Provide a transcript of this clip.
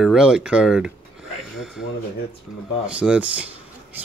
Relic card. That's one of the hits from the box. So that's.